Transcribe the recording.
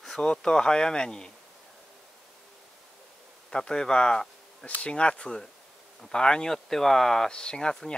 相当早めに、例えば4月、場合によっては4月に。